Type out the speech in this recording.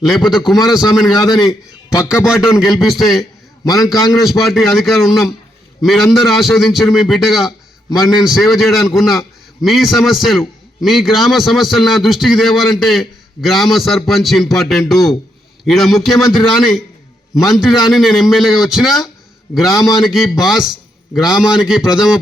లేకపోతే కుమారస్వామిని కాదని పక్క పార్టీని గెలిపిస్తే మనం కాంగ్రెస్ పార్టీ అధికారం ఉన్నాం. మీరందరూ ఆస్వాదించిన మీ బిడ్డగా మరి నేను సేవ చేయడానికి ఉన్నా. మీ సమస్యలు, మీ గ్రామ సమస్యలు నా దృష్టికి తేవాలంటే గ్రామ సర్పంచ్ ఇంపార్టెంటు. ఈడ ముఖ్యమంత్రి రాని, మంత్రి రాని, నేను ఎమ్మెల్యేగా వచ్చినా గ్రామానికి బాస్, గ్రామానికి ప్రథమ.